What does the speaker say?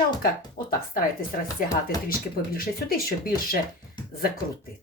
Отак старайтесь розтягати трішки побільше сюди, щоб більше закрутити.